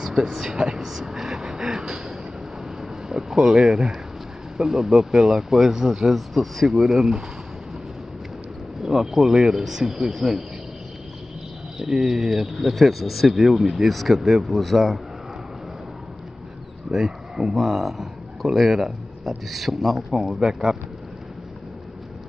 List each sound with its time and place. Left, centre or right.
0.0 s speech: centre
0.8 s a sound: centre
2.8 s speech: centre
6.7 s speech: centre
8.8 s speech: centre
11.8 s speech: centre
16.9 s speech: centre